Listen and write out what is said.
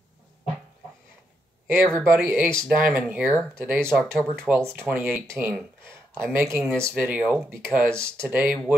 Hey everybody, Ace Diamond here. Today's October 12th, 2018. I'm making this video because today would